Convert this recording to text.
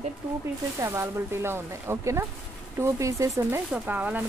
2 pieces అవైలబిలిటీలో ఉన్నాయి. ఓకేనా, 2 పీసెస్ ఉన్నాయి. సో కావాలను.